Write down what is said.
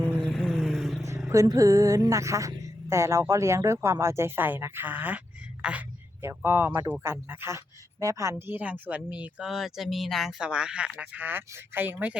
พื้นๆนะคะ แต่เราก็เลี้ยงด้วยความเอาใจใส่นะคะอ่ะเดี๋ยวก็มาดูกันนะคะ แม่พันธุ์ที่ทางสวนมีก็จะมีนางสวาหะนะคะ ใครยังไม่เคย